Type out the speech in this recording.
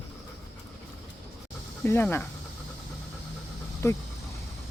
밀라나, 너.